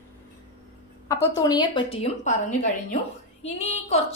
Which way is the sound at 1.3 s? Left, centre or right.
Centre.